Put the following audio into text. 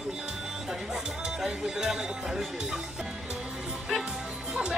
Saking putri sampe kebales.